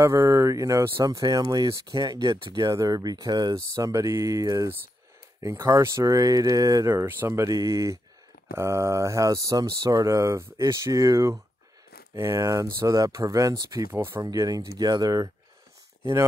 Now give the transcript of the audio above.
However, you know, some families can't get together because somebody is incarcerated or somebody has some sort of issue, and so that prevents people from getting together. You know,